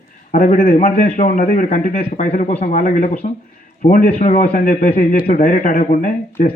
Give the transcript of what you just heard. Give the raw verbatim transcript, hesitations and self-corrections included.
అరే వీడి ఎమర్జెన్సీలో ఉన్నది, వీడు కంటిన్యూస్గా పైసల కోసం వాళ్ళకి వీళ్ళ కోసం ఫోన్ చేస్తున్నాడు కావచ్చు అని చెప్పేసి ఏం చేస్తాడు, డైరెక్ట్ అడగకుండా చేస్తాడు.